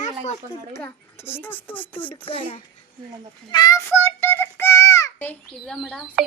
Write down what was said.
ഇത് നമ്മുടെ.